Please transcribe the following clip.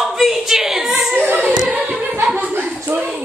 Beaches!